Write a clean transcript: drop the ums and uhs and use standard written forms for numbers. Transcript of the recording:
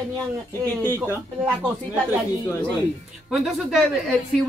Tenían la cosita de allí. Sí. Pues entonces ustedes, si